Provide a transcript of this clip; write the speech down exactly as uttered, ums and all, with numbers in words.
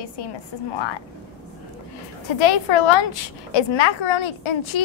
See Missus Malott. Today for lunch is macaroni and cheese.